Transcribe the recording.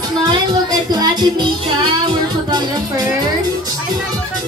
Smile, look at to Ate Mika, our photographer.